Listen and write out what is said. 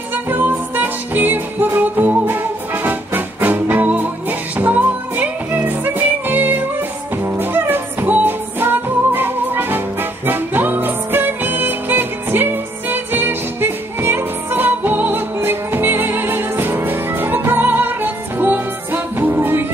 Звездочки в пруду, но ничто не изменилось в городском саду. На скамейке, где сидишь ты, нет свободных мест. В городском саду.